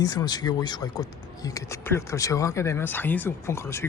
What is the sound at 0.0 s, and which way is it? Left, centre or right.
Speech, centre.